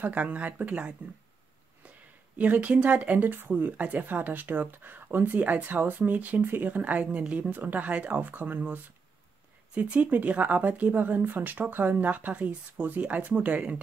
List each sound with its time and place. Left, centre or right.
0.0 s speech: right
2.3 s speech: right